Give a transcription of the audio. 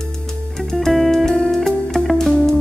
(no speech)